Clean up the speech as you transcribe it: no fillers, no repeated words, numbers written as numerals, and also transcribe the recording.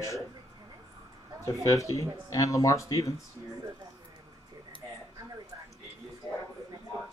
To 50, and Lamar Stevens.